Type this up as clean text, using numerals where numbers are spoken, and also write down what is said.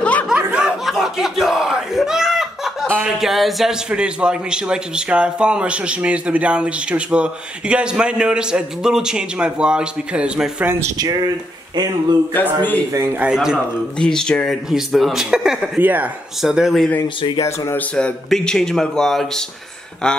You're gonna fucking die! Alright guys, that's for today's vlog. Make sure you like and subscribe. Follow my social medias, they'll be down in the description below. You guys might notice a little change in my vlogs because my friends Jared and Luke are leaving. I'm not Luke. He's Jared, he's Luke. Yeah, so they're leaving, so you guys will notice a big change in my vlogs.